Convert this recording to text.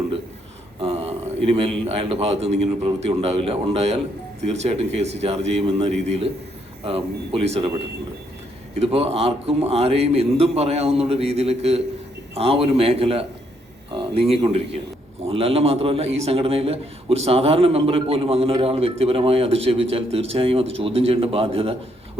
ഇനിമേൽ അയാളുടെ ഭാഗത്ത് നിന്ന് ഇങ്ങനൊരു പ്രവൃത്തി ഉണ്ടാവില്ല, ഉണ്ടായാൽ തീർച്ചയായിട്ടും കേസ് ചാർജ് ചെയ്യുമെന്ന രീതിയിൽ പോലീസ് ഇടപെട്ടിട്ടുണ്ട്. ഇതിപ്പോൾ ആർക്കും ആരെയും എന്തും പറയാവുന്നുള്ള രീതിയിലേക്ക് ആ ഒരു മേഖല നീങ്ങിക്കൊണ്ടിരിക്കുകയാണ്. മോഹൻലാലിനെ മാത്രമല്ല, ഈ സംഘടനയിലെ ഒരു സാധാരണ മെമ്പറെ പോലും അങ്ങനെ ഒരാൾ വ്യക്തിപരമായി അധിക്ഷേപിച്ചാൽ തീർച്ചയായും അത് ചോദ്യം ചെയ്യേണ്ട ബാധ്യത.